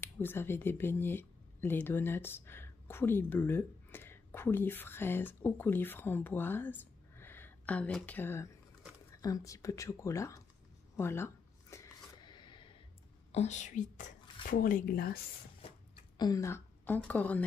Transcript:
Vous avez des beignets, les donuts coulis bleu, coulis fraise ou coulis framboise avec un petit peu de chocolat. Voilà. Ensuite, pour les glaces, on a en cornet.